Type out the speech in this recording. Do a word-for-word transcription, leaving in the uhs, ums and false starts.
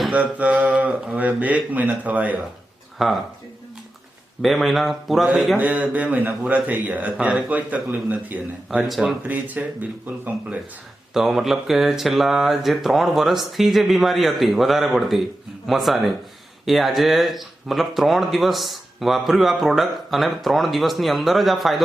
તો હવે બે એક મહિના થવા આવ્યા. હા, બે મહિના પૂરા થઈ ગયા. બે બે મહિના પૂરા થઈ ગયા. અત્યારે કોઈ તકલીફ નથી એને. અચ્છા. બિલકુલ ફ્રી છે, બિલકુલ કમ્પ્લીટ છે. તો મતલબ કે છેલ્લા જે ત્રણ વર્ષથી જે બીમારી હતી વધારે પડતી મસાની, એ આજે મતલબ ત્રણ દિવસ વાપર્યું આ પ્રોડક્ટ અને ત્રણ દિવસની અંદર જ આ ફાયદો.